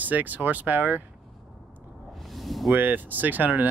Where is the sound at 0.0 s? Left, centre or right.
Right.